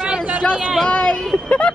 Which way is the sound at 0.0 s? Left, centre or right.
Right.